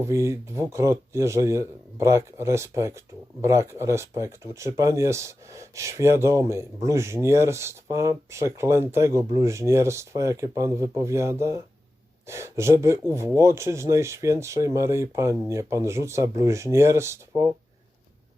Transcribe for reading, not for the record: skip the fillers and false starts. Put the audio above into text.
Mówi dwukrotnie, że brak respektu, brak respektu. Czy pan jest świadomy bluźnierstwa, przeklętego bluźnierstwa, jakie pan wypowiada? Żeby uwłoczyć Najświętszej Maryi Pannie, pan rzuca bluźnierstwo.